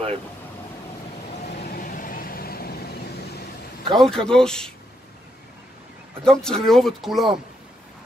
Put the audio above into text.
האלו. קהל קדוש, אדם צריך לאהוב את כולם.